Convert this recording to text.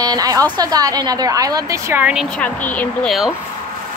And I also got another I Love This Yarn in Chunky in blue.